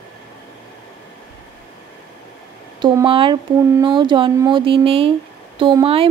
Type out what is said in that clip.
তোমার পূর্ণ জন্মদিনে তোমায়।